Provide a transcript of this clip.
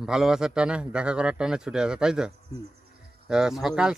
ভালোবাসার টানে, দেখা করার টানে ছুটে আসে, তাই তো? সকাল।